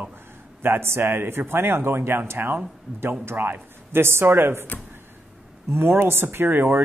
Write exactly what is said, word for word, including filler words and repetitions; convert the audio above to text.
That said, if you're planning on going downtown, don't drive. This sort of moral superiority.